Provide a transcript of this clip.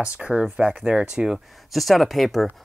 Curve back there too, just out of paper.